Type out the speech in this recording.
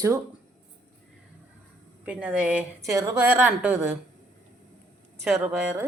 പിന്നെ അതേ ചെറുപയറാണ് കേട്ടോ ഇത്, ചെറുപയർ.